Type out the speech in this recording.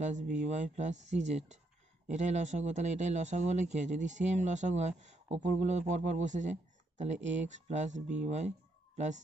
Plus by plus cz, এটাই লসাগু। তাহলে এটাই লসাগু হলে কী হয়? যদি সেম লসাগু হয়, ওপরগুলো পরপর বসে যায়। তাহলে x plus by plus.